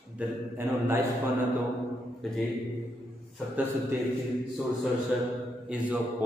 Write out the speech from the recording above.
એનો life span હતો કે જે 1713થી 1667 એઝ ઓફ.